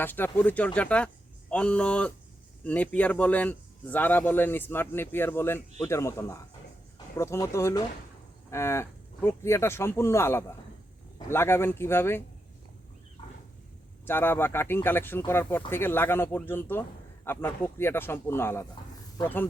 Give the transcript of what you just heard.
ঘাসটার পরিচর্যাটা অন্য নেপিয়ার বলেন, জারা বলেন, স্মার্ট নেপিয়ার বলেন, ওইটার মতো না। প্রথমত হলো প্রক্রিয়াটা সম্পূর্ণ আলাদা। লাগাবেন কিভাবে, চারা বা কাটিং কালেকশন করার পর থেকে লাগানো পর্যন্ত আপনার প্রক্রিয়াটা সম্পূর্ণ আলাদা। প্রথম।